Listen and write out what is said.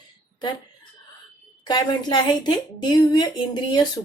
तर काय म्हटलं आहे इथे? दिव्य इंद्रिय.